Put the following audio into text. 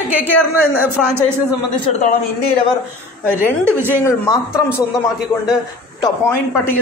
KKRനെ ഫ്രാഞ്ചൈസിനെ സംബന്ധിച്ചിടത്തോളം ഇന്ത്യയിൽ അവർ 2 വിജയങ്ങൾ മാത്രം സ്വന്തമാക്കിക്കൊണ്ട് പോയിന്റ് പട്ടികയിൽ.